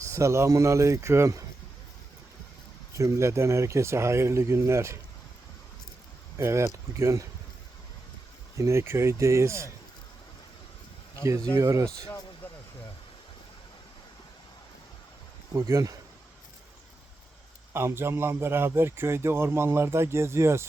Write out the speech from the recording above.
Selamun aleyküm. Cümleden herkese hayırlı günler. Evet, bugün yine köydeyiz. Geziyoruz. Bugün amcamla beraber köyde ormanlarda geziyoruz.